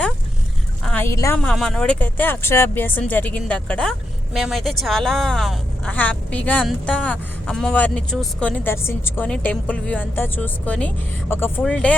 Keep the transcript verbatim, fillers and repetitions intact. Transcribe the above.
ఇలా మా మనవడికైతే అక్షరాభ్యాసం జరిగింది అక్కడ. మేమైతే చాలా హ్యాపీగా అంతా అమ్మవారిని చూసుకొని, దర్శించుకొని, టెంపుల్ వ్యూ అంతా చూసుకొని ఒక ఫుల్ డే.